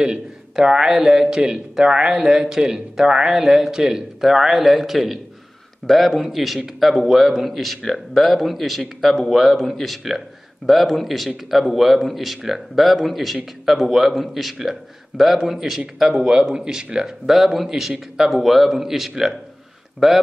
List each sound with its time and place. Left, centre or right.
0.0 s a man's voice: centre
16.2 s speech: centre
17.6 s a man's voice: centre